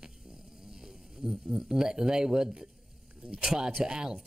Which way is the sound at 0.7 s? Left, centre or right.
Centre.